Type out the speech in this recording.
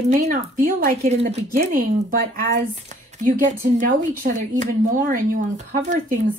It may not feel like it in the beginning, but as you get to know each other even more and you uncover things